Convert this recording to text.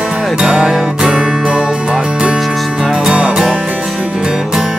I have burned all my bridges, now I walk into the